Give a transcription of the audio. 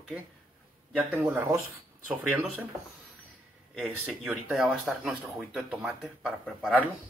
Ya tengo el arroz sofriéndose. Y ahorita ya va a estar nuestro juguito de tomate para prepararlo.